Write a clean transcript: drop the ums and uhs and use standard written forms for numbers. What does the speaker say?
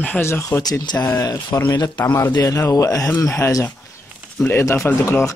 حاجة خوتي نتاع الفورميلا، التعمار ديالها هو اهم حاجة، بالإضافة لدوك الورق.